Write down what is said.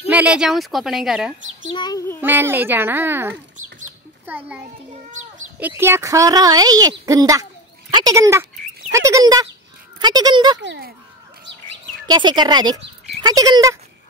मैं ले जाऊं इसको अपने घर? नहीं, मैं ले जाना। ये क्या खा रहा है ये गंदा, हट गंदा, हट गंदा, हट गंदा। कैसे कर रहा है देख, हट गंदा।